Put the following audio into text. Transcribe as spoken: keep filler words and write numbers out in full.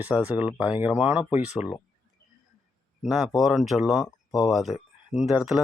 பிசாசுகள் பயங்கரமான பொய் சொல்லும். என்ன போகிறேன்னு சொல்லும், போகாது. இந்த இடத்துல.